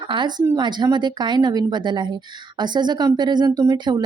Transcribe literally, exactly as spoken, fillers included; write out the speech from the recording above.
आज माझ्यामध्ये काय नवीन बदल आहे, असं जर कम्पॅरिझन तुम्ही ठेवलं.